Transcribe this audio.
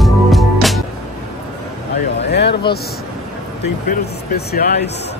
Aí, ó, ervas, temperos especiais.